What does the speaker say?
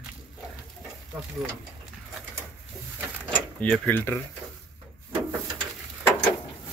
ये फिल्टर।